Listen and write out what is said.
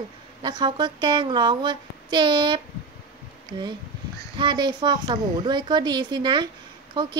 แล้วเขาก็แกล้งร้องว่าเจ็บ เห็นไหม ถ้าได้ฟอกสบู่ด้วยก็ดีสินะเขาคิด